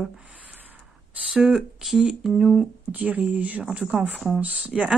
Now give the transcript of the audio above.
ceux qui nous dirigent, en tout cas en France. Il y a